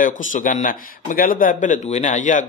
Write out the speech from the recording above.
Ku sugan magaalada Beledweyne ayaa.